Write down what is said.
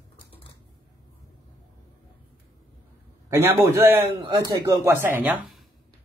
Cả nhà bổ cho thầy Cường quả sẻ nhá.